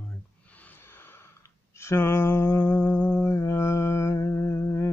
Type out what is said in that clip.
Shine.